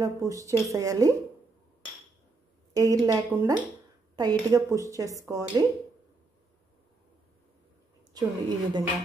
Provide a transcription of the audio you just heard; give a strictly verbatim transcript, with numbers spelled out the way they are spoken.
Push చేసేయాలి. Air లేకుండా టైట్గా పుష్ చేసుకోవాలి. చూడండి ఈ విధంగా.